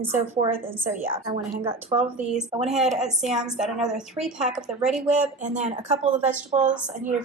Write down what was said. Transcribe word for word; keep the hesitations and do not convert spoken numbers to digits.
and so forth. And so yeah, I went ahead and got twelve of these. I went ahead at Sam's, got another three pack of the Reddi-wip, and then a couple of vegetables I needed.